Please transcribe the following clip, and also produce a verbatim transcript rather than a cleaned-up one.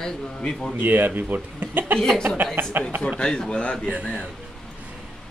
We forty. ये यार we forty. ये एक सौ अट्ठाईस। एक सौ अट्ठाईस बढ़ा दिया ना यार।